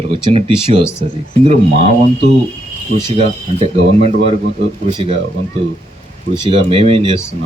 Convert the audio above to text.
ఒక చిన్న టిష్యూ వస్తుంది. ఇందులో మా వంతు కృషిగా, అంటే గవర్నమెంట్ వారి వంతు కృషిగా మేమేం చేస్తున్నాం?